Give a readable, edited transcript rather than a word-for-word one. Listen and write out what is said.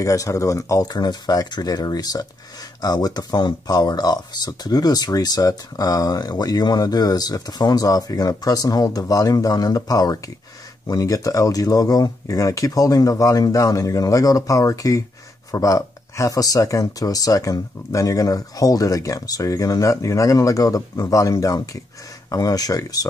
You guys how to do an alternate factory data reset with the phone powered off. So to do this reset, what you want to do is, if the phone's off, you're going to press and hold the volume down and the power key. When you get the LG logo, you're going to keep holding the volume down and you're going to let go of the power key for about half a second to a second. Then you're going to hold it again. So you're not going to let go of the volume down key. I'm going to show you. So